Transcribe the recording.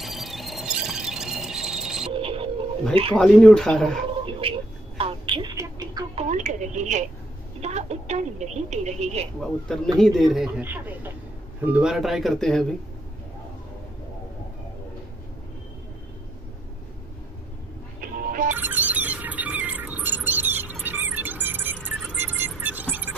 भाई कॉल ही नहीं उठा रहा। आप जिस व्यक्ति को कॉल कर रहे हैं वह उत्तर नहीं दे रहे हैं। वह उत्तर नहीं दे रहे हैं। हम दोबारा ट्राई करते हैं अभी।